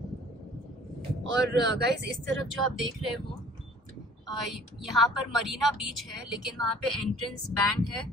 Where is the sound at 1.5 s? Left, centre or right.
Right.